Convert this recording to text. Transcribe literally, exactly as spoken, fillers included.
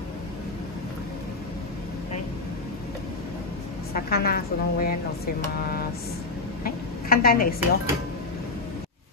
はい。魚その上乗せます。はい、簡単ですよ。